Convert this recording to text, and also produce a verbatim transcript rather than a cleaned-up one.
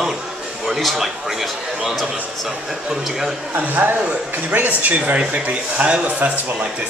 Bhorlaoise were like, bring it, come on Dublin. So yeah, put them together. And how, can you bring us through very quickly how a festival like this